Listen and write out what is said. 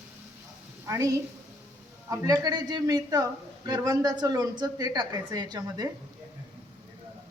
आणि आपल्याकडे जे मिळतं करवंदाचं लोणचं ते टाकायचं याच्यामध्ये.